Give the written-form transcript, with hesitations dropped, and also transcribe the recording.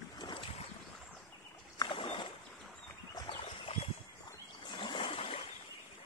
(no speech)